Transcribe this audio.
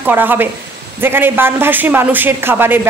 করা হবে, যেখানে বানভাসী মানুষের খাবারের।